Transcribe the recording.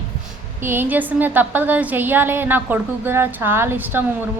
ఏం చేస్తాం, తప్పదు కదా, చెయ్యాలి. నా కొడుకు కూడా చాలా ఇష్టము మురుములు.